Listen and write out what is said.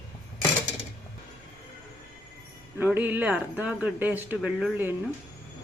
ನೋಡಿ, ಇಲ್ಲಿ ಅರ್ಧ ಗಡ್ಡೆಯಷ್ಟು ಬೆಳ್ಳುಳ್ಳಿಯನ್ನು.